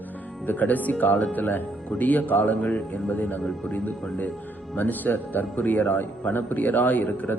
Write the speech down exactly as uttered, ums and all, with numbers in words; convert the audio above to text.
இந்த கடைசி காலத்துல கொடிய காலங்கள் என்பதை நாங்கள் புரிந்து கொண்டு, மனுஷர் தற்பிரியராய் பணப்பிரியராய் இருக்கிற.